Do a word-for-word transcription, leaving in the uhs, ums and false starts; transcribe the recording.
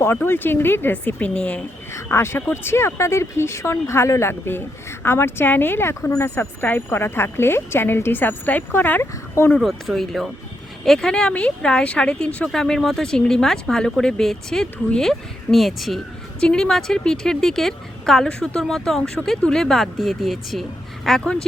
পটল চিংড়ির রেসিপি নিয়ে। আশা করছি আপনাদের ভীষণ ভালো লাগবে। আমার চ্যানেল এখনও না সাবস্ক্রাইব করা থাকলে চ্যানেলটি সাবস্ক্রাইব করার অনুরোধ রইল। এখানে আমি প্রায় সাড়ে তিনশো গ্রামের মতো চিংড়ি মাছ ভালো করে বেছে ধুয়ে নিয়েছি। চিংড়ি মাছের পিঠের দিকের কালো সুতোর মতো অংশকে তুলে বাদ দিয়ে দিয়েছি। এখন।